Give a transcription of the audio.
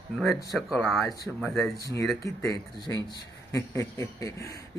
Não é de chocolate, mas é dinheiro aqui dentro, gente.